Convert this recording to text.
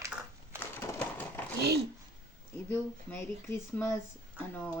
ಇದು ಮೆರಿ ಕ್ರಿಸ್ಮಸ್ ಅನ್ನೋ.